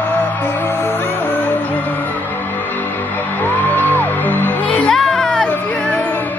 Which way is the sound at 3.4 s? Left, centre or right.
Left.